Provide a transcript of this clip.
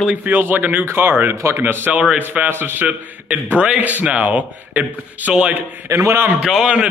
Really feels like a new car. It fucking accelerates fast as shit. It brakes now. And when I'm going, it